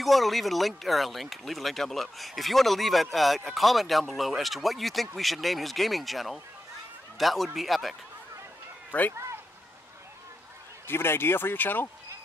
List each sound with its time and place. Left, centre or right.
0.0 s speech: centre
9.1 s a sound: right
10.9 s speech: left